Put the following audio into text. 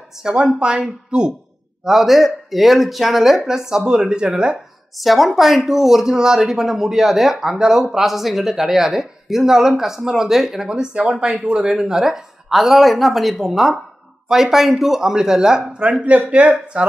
7.2, அதாவது 7 channel plus சப்பு 2 channel. 7.2 ஒரிஜினலாக ரெடி பண்ண முடியாது, அந்த அளவுக்கு ப்ராசஸ் எங்கிட்ட கிடையாது. இருந்தாலும் கஸ்டமர் வந்து எனக்கு வந்து 7.2ல் வேணும்னாரு. அதனால் என்ன பண்ணியிருப்போம்னா 5.2 ஆம்பிளிஃபயரில் ஃப்ரண்ட் லெஃப்ட்டு.